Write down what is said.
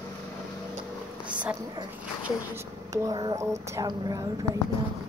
The sudden urge to just blur Old Town Road right now.